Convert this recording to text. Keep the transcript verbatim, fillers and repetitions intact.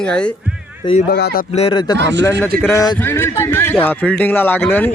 आहे. तर ही बघा, आता प्लेअर इथं थांबलं ना, तिकडं फिल्डिंगला लागलं.